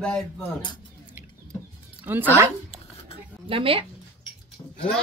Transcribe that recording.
Unsa na? Lami?